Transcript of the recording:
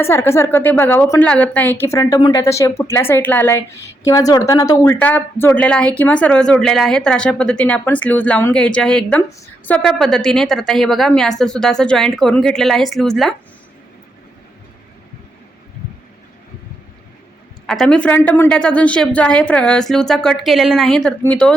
सारखं सारखं ते बघावं पण लागत नाही की फ्रंट मुंड्याचा शेप कुठल्या साईडला आला आहे किंवा जोडताना तो उलटा जोडलेला आहे किंवा सरळ जोडलेला आहे. तर अशा पद्धतीने आपण स्लीव्ज लावून घ्यायचे आहे एकदम सोप्या पद्धतीने. तर आता हे बघा, मी असं सुद्धा असं जॉईंट करून घेतलेलं आहे स्लीव्जला. आता मी फ्रंट मुंड्याचा अजून शेप जो आहे स्लीवचा कट केलेला नाही, तर मी तो